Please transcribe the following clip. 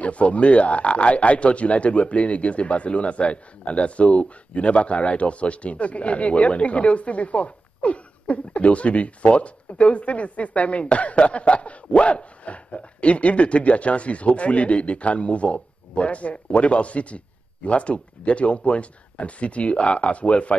For me, I thought United were playing against a Barcelona side, and that's so you never can write off such teams. Okay, you're thinking they'll still be fourth? They'll still be fourth? They'll still be sixth, I mean. Well, if they take their chances, hopefully they can move up. But what about City? You have to get your own points, and City are as well fight.